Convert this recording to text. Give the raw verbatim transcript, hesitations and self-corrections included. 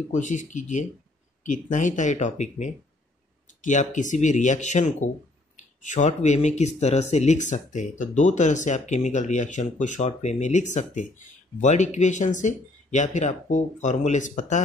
कोशिश कीजिए कि इतना ही था ये टॉपिक में कि आप किसी भी रिएक्शन को शॉर्ट वे में किस तरह से लिख सकते हैं। तो दो तरह से आप केमिकल रिएक्शन को शॉर्ट वे में लिख सकते हैं, वर्ड इक्वेशन से या फिर आपको फॉर्मूलेस पता।